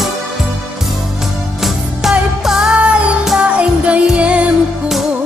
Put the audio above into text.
Tay pay laeng gayem ko.